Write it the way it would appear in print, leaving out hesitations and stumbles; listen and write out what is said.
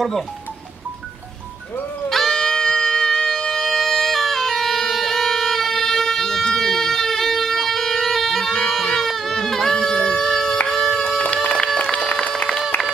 করবো।